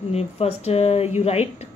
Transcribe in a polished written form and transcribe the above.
First you write.